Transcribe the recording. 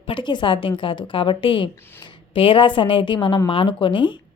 ఎప్పటికీ సాధ్యం కాదు. కాబట్టి పేరాస అనేది మనం మానుకొని.